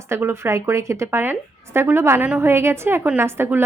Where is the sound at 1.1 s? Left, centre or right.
Right.